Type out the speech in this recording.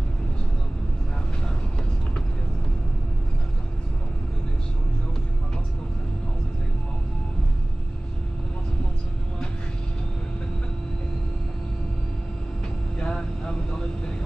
Is dan gratis uitgepakket van pakket. Nou, ik dacht, het verwantenkunde is sowieso, zeg maar, wat ik ook ga doen, altijd relevant. Wat de planten doen. Ja, nou, maar dan ben ik.